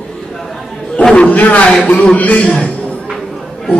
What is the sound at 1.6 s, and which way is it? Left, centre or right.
Speech, left.